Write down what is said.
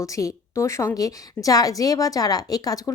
বলছি, তোর সঙ্গে যে বা যারা এই কাজগুলো।